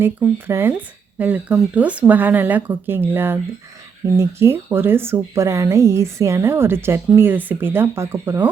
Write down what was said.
வணக்கம் friends, welcome to Subhanallah cooking lab. இன்றைக்கி ஒரு சூப்பரான ஈஸியான ஒரு சட்னி ரெசிபி தான் பார்க்க போகிறோம்.